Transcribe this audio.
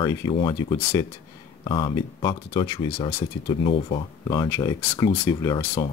Or if you want, you could set it back to TouchWiz or set it to Nova Launcher exclusively or so.